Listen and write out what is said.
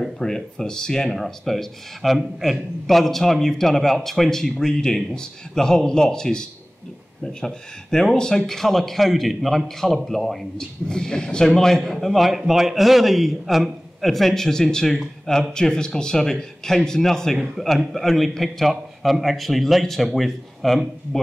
Appropriate for Siena, I suppose. And by the time you've done about 20 readings, the whole lot is. They're also colour-coded, and I'm colourblind. So my early adventures into geophysical survey came to nothing and only picked up actually later with